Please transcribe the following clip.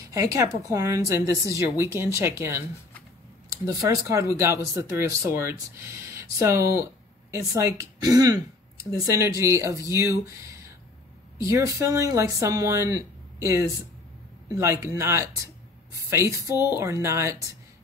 Hey Capricorns, and this is your weekend check-in. The first card we got was the Three of Swords. So it's like this energy of you're feeling like someone is like not faithful or not